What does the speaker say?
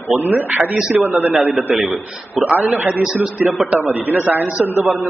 ഒന്ന് ഹദീസിൽ വന്നതന്നെ അതിന്റെ തെളിവ്. ഖുർആനിലും ഹദീസിലും സ്ഥിരപ്പെട്ടാൽ മതി. പിന്നെ സയൻസ് എന്ത് പറഞ്ഞു?